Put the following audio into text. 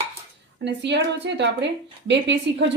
અને શિયાળો છે તો આપણે બે પેશી ખજૂર.